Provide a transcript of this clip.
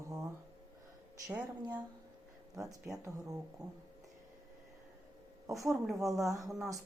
Червня 25 року. Оформлювала у нас.